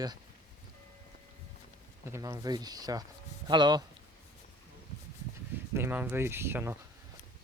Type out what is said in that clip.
Nie mam wyjścia. Halo? Nie mam wyjścia, no.